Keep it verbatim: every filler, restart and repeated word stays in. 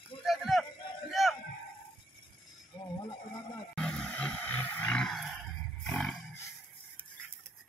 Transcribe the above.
Left, left, left. Oh, wala ko.